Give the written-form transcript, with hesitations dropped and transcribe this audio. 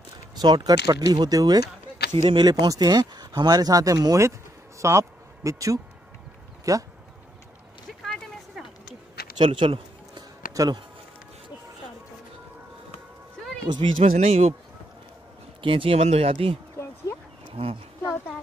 Shortcut पटली होते हुए सीधे मेले पहुंचते हैं। हमारे साथ है मोहित, सांप, बिच्छू, क्या? चलो चलो चलो, उस बीच में से नहीं, वो कैंचियाँ बंद हो जाती हैं। हाँ।